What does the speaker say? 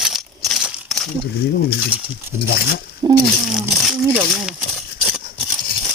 มันเป็นนี้ต้องเป็นดำเนาะ มีดอกนี่